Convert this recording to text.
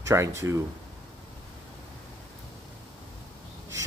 Trying to